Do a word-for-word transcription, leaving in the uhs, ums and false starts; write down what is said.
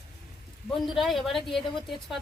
বন্ধুরা, এবারে দিয়ে দেবো তেজপাতা।